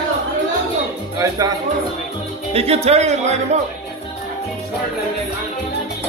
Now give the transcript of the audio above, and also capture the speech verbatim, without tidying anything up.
Ahí está. He can tell you to line them up.